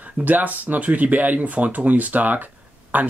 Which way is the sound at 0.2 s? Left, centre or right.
Right.